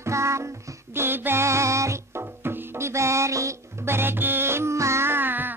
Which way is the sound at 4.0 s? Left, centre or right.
Right.